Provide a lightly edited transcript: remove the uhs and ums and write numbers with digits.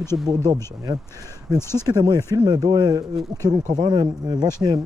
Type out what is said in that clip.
Żeby było dobrze, nie? Więc wszystkie te moje filmy były ukierunkowane właśnie.